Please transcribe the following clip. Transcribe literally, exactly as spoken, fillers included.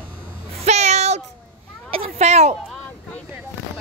Failed. It's a fail.